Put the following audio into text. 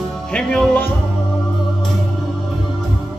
Him your love.